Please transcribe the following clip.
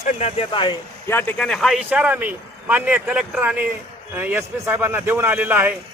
छळण्यात येत आहे. या ठिकाणी हा इशारा मी माननीय कलेक्टर आणि SP साहेबांना देऊन आलेला आहे.